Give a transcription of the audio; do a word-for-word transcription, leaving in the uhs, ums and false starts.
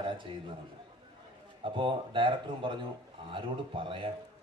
ആരാ ചെയ്യുന്നതെന്ന്. അപ്പോൾ ഡയറക്ടറും പറഞ്ഞു, ആരോട് പറയാൻ.